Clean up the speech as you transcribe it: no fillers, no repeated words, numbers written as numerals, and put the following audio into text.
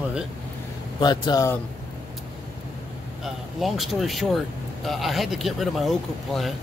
Of it. But long story short, I had to get rid of my okra plant.